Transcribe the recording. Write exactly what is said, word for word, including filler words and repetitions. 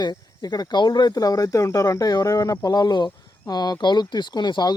ఇక్కడ కౌలు రైతులు ఎవరైతే ఉంటారో, అంటే ఎవరైనా పొలాలు ఆ, కౌలుకు తీసుకుని సాగు.